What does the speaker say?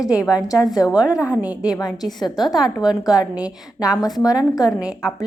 देवांच्या जवळ राहणे, देवांची सतत आठवण काढणे, नामस्मरण करणे. आपल्या.